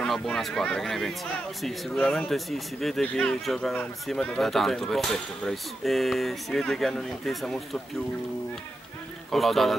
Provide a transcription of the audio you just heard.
Una buona squadra, che ne pensi? Sì, sicuramente sì, si vede che giocano insieme da tanto tempo. Perfetto, bravissimo. E si vede che hanno un'intesa molto più collaudata.